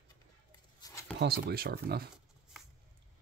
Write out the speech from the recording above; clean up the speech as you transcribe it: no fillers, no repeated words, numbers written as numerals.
Possibly sharp enough.